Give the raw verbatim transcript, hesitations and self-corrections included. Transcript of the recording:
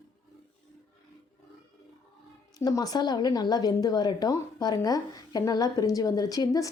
இந்த மசாலாவில் நல்லா வெந்து வரட்டும். பாருங்கள், எண்ணெய்லாம் பிரிஞ்சு வந்துடுச்சு. இந்த.